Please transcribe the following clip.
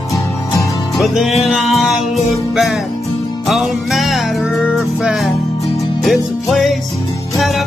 But then I look back on a matter of fact, it's a place that I